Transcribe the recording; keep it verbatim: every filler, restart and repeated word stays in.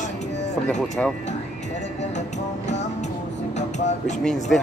From the hotel, which means they